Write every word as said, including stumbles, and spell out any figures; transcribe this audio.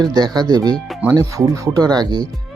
দেখা দেবে, মানে ফুল ফোটার আগে।